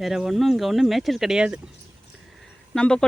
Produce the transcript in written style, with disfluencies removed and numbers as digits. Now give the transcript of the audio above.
வேறு ஒன்றும் இங்கே ஒன்றும் மேய்ச்சல் கிடையாது. நம்ம.